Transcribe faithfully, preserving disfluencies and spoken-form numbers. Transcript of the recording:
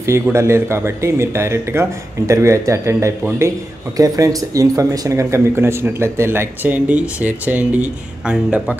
Fee కూడా లేదు కాబట్టి మీరు డైరెక్ట్గా ఇంటర్వ్యూ అయితే అటెండ్ అయిపోండి. Okay friends, information కనుక మీకు నచ్చినట్లయితే లైక్ చేయండి, షేర్ చేయండి అండ్ పక్క.